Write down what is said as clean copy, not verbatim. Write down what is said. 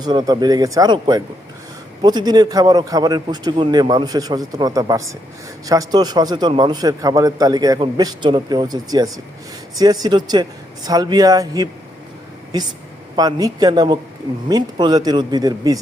সচেতনতা বেড়ে গেছে আরও কয়েক গুণ। প্রতিদিনের খাবার ও খাবারের পুষ্টিগুণ নিয়ে মানুষের সচেতনতা বাড়ছে। স্বাস্থ্য সচেতন মানুষের খাবারের তালিকায় এখন বেশ জনপ্রিয় হচ্ছে chia seed. Chia seed হচ্ছে সালভিয়া হিসপানিকা নামক মিন্ট প্রজাতির উদ্ভিদের বীজ।